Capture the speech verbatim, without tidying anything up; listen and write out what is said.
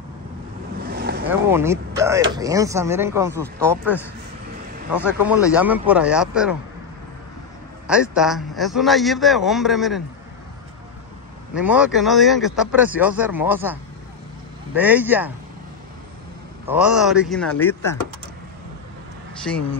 Qué bonita defensa, miren con sus topes. No sé cómo le llamen por allá, pero ahí está. Es una Jeep de hombre, miren. Ni modo que no digan que está preciosa, hermosa, bella. Toda originalita. Ching.